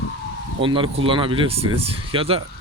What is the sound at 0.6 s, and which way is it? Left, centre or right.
Speech, centre.